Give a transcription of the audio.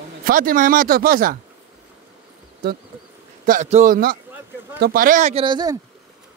Fátima, ¿es más tu esposa? Tu pareja, quiero decir.